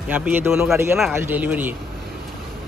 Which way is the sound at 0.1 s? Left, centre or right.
Centre.